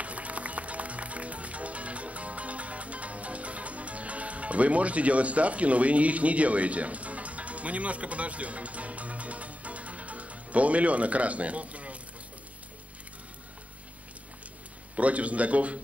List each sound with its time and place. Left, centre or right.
0.0 s music: right
15.0 s speech: right